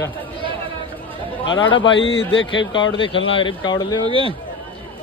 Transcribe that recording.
अरे भाई देखे कावड़ देखने लग रही, कावड़ ले हो गए।